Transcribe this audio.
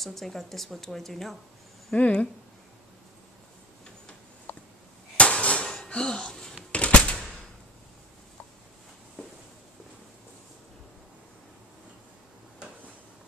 Since I got this, what do I do now?